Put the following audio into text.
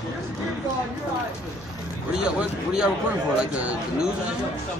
What are y'all recording for? Like the news or something?